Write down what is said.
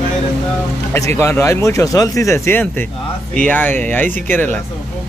Es que cuando hay mucho sol sí se siente. Ah, sí. Y ahí sí quiere la...